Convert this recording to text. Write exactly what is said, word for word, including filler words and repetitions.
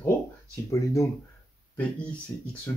Si le polynôme P I c'est x.